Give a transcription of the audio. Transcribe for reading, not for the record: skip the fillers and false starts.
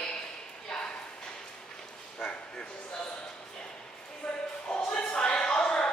Yeah. Back here. Just doesn't. Yeah. He's like, "Oh, it's fine, I'll drop.